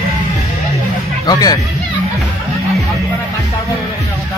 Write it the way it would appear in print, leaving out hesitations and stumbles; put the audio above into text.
ওকে।